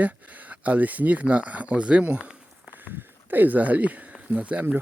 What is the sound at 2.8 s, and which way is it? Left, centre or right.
Speech, right.